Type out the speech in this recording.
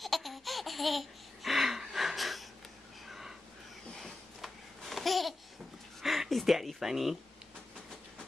Is Daddy funny?